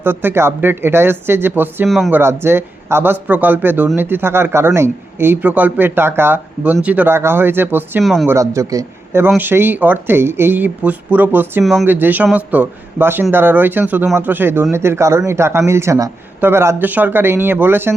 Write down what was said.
দপ্তর থেকে আপডেট এটা এসছে যে পশ্চিমবঙ্গ রাজ্যে আবাস প্রকল্পে দুর্নীতি থাকার কারণেই এই প্রকল্পের টাকা বঞ্চিত রাখা হয়েছে পশ্চিমবঙ্গ রাজ্যকে, এবং সেই অর্থেই এই পুরো পশ্চিমবঙ্গে যে সমস্ত বাসিন্দারা রয়েছেন শুধুমাত্র সেই দুর্নীতির কারণেই টাকা মিলছে না। তবে রাজ্য সরকার এই নিয়ে বলেছেন।